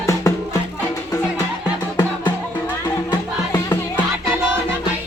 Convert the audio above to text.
అండ నిలిచే మన ప్రభుత్వము. ఉపాధి బాటలోన.